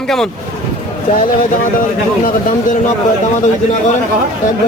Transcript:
কেমন? চাইলে ভাই দাম চাইলে 90, দামাদামি যদি না করেন। একবার।